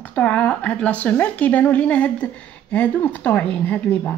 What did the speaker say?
مقطوعة هاد la semelle، كيبانوا لينا هادو مقطوعين هاد les barres.